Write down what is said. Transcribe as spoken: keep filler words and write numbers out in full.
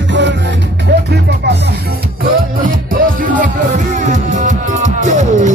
Go deeper, Papa. Go deeper, baby.